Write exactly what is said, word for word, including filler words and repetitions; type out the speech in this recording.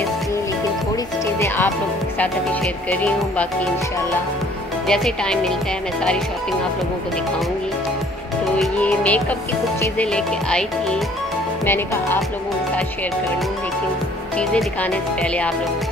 की, लेकिन थोड़ी सी चीज़ें आप लोगों के साथ अभी शेयर कर रही हूँ। बाकी इंशाल्लाह जैसे टाइम मिलता है मैं सारी शॉपिंग आप लोगों को दिखाऊंगी। तो ये मेकअप की कुछ चीज़ें लेके आई थी, मैंने कहा आप लोगों के साथ शेयर कर लूँ, लेकिन चीज़ें दिखाने से पहले आप लोगों।